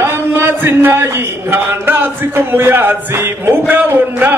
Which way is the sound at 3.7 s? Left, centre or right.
Right.